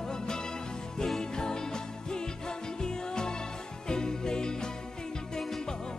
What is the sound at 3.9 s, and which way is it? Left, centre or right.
Music, left.